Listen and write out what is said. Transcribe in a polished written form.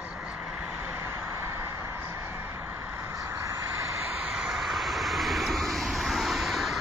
(no speech)